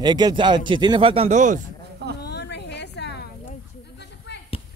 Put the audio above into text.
Es que al Chistín le faltan dos. No, no es esa.